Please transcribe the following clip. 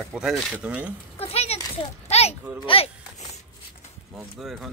কোথায় যাচ্ছ তুমি? কোথায় যাচ্ছ? এই এই মুগ্ধ এখন।